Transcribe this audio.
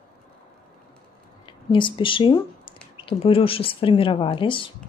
Не спешим, чтобы рюши сформировались.